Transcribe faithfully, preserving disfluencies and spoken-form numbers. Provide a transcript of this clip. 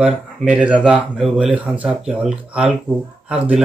पर मेरे दादा महबूब अली खान साहब के आल को हक दिला।